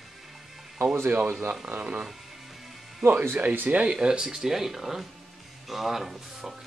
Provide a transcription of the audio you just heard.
How was he always that? I don't know. Look, he's 88, 68 now. I don't fucking.